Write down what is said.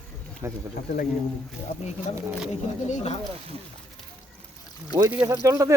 হাতে লাগিয়ে। আপনি এখানে। ওইদিকে স্যার জলটা।